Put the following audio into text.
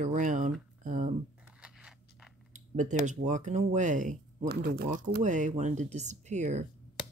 Around, but there's walking away, wanting to walk away, wanting to disappear.